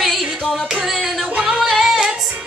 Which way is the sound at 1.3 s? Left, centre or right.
Centre.